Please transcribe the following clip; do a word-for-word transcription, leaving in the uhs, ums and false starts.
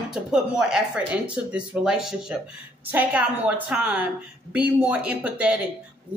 To put more effort into this relationship. Take out more time. Be more empathetic.